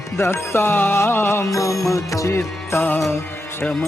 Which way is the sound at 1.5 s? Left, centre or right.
Left.